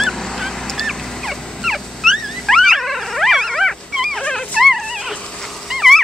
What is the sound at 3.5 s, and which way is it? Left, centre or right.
Dog, centre.